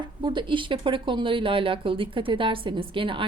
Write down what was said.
Burada iş ve para konularıyla alakalı dikkat ederseniz gene